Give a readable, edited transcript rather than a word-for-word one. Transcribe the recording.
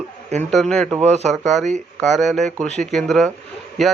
Internet व सरकारी कार्यालय, कृषी केंद्र या.